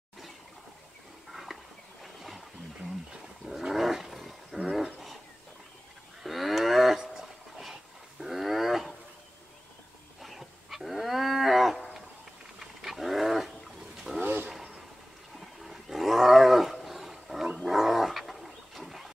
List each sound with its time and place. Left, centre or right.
1.3 s a sound: centre
3.4 s roaring cats: centre
6.2 s moo: centre
7.0 s a sound: centre
7.6 s wild animals: centre
10.2 s wild animals: centre
12.5 s roaring cats: centre
14.2 s a sound: right
15.3 s roaring cats: centre
17.6 s dog: centre